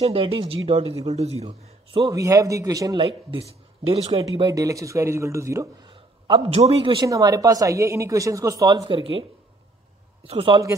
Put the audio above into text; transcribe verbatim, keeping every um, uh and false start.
That is g dot is equal to zero. So we have the equation like this, del square T by del x square is equal to zero. अब जो भी equation हमारे पास आई है, इन equations को solve करके, इसको solve कैसे।